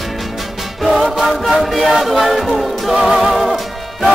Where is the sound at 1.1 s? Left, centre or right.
Centre.